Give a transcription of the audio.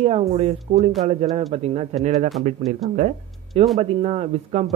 அவங்களுடைய schooling college எல்லாமே பார்த்தீங்கன்னா சென்னையில் தான் கம்ப்ளீட் பண்ணியிருக்காங்க. இவங்க பார்த்தீங்கன்னா விஸ்காம்.